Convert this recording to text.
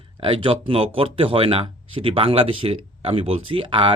যত্ন করতে হয় না, সেটি বাংলাদেশে আমি বলছি। আর।